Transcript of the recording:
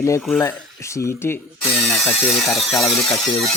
ഇതിലേക്കുള്ള ഷീറ്റ് പിന്നെ കട്ട് ചെയ്ത് കറക്റ്റ് അളവിൽ കട്ട് ചെയ്തിട്ട്.